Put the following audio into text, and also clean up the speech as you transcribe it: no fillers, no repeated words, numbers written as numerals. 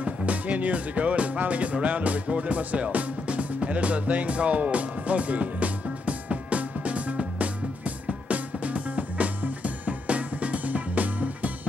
10 years ago and finally getting around to recording it myself. And it's a thing called Funky.